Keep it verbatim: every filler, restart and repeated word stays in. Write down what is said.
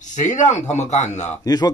谁让他们干的？您说。